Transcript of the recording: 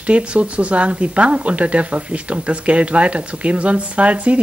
Steht sozusagen die Bank unter der Verpflichtung, das Geld weiterzugeben, sonst zahlt sie die